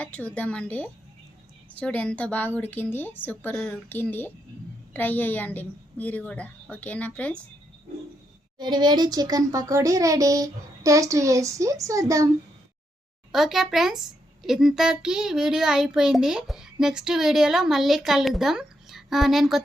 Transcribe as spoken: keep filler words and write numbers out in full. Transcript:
చూద్దామండి. చూడు ఎంత బాగా ఉడికింది, సూపర్ ఉడికింది. ట్రై చేయండి మీరు కూడా, ఓకేనా ఫ్రెండ్స్? వేడి వేడి chicken pakodi ready. Taste చేసి చూద్దాం. ఓకే ఫ్రెండ్స్, ఇంతకీ వీడియో అయిపోయింది. నెక్స్ట్ వీడియోలో మళ్ళీ కలుద్దాం. నేను.